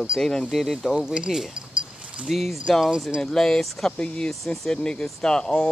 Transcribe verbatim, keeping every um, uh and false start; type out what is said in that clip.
They done did it over here. These dogs in the last couple of years since that nigga start all.